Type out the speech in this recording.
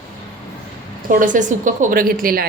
थोडंसं सुकं खोबरं घेतलेलं आहे.